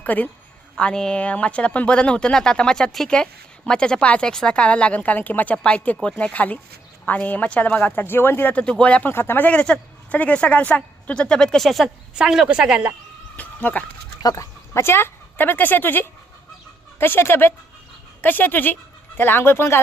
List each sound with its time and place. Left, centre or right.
0.0 s a woman's voice: centre
8.6 s a woman's voice: centre
13.3 s speech: left
14.2 s speech: left
14.7 s speech: left